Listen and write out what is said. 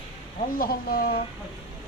Allah Allah.